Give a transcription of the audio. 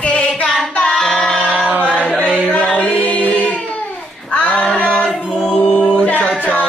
Que cantaba el rey David a las muchachas.